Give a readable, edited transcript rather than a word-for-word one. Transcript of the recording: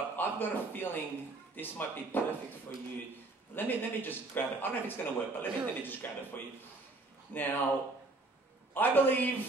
I've got a feeling this might be perfect for you. Let me just grab it. I don't know if it's going to work, but let me just grab it for you. Now, I believe.